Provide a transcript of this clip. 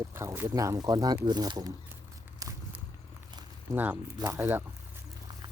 เฮ็ดข้าวเฮ็ดน้ำก่อนทางอื่นครับผม น้ำหลายแล้ว